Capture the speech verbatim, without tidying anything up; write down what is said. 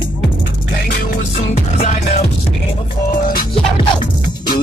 Hanging with some girls I never seen before. She already know.